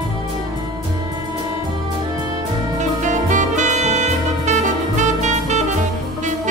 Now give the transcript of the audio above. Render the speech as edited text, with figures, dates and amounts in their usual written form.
(no speech)